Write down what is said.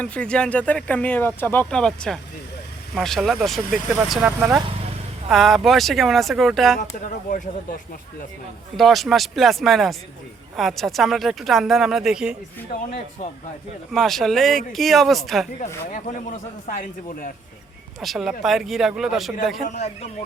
Friesian জাতের একটা মেয়ে বাচ্চা, বকনা বাচ্চা। মার্শাল্লাহ, দর্শক দেখতে পাচ্ছেন আপনারা। বয়সে কেমন আছে গরুটা? বাচ্চাটারও বয়স আছে 10 মাস প্লাস মাইনাস। 10 মাস প্লাস মাইনাস। আচ্ছা, চামড়াটা একটু টান দেন, আমরা দেখি। স্কিনটা অনেক সফট ভাই, ঠিক আছে। মার্শাল্লাহ, এই কি অবস্থা! ঠিক আছে ভাই, এখনই মনে হচ্ছে 4 ইঞ্চি বলে আসছে। মার্শাল্লাহ, পায়ের গিরাগুলো দর্শক দেখেন। একদম।